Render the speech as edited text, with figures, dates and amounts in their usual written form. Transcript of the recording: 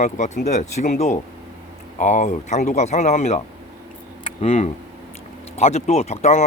것 같은데 지금도 아우, 당도가 상당합니다. 과즙도 적당한.